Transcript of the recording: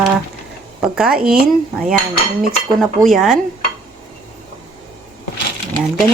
pagkain. Ayan, i-mix ko na po yan. Ayan, ganyan.